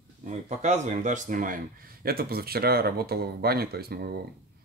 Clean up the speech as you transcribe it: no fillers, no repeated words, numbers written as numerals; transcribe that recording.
Мы показываем, даже снимаем. Это позавчера работало в бане, то есть мы его.